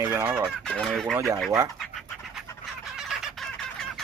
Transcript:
Của nó rồi, con eo của nó dài quá.